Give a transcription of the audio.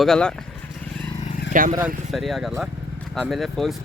ಹೋಗಲ್ಲ. ಕ್ಯಾಮ್ರಾ ಅಂತೂ ಸರಿ ಆಗಲ್ಲ. ಆಮೇಲೆ ಫೋನ್.